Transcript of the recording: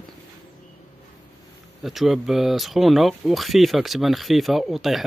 تواب سخونة وخفيفة، كتبان خفيفة وطيحه.